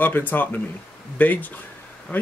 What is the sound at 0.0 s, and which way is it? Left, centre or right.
Speech, left.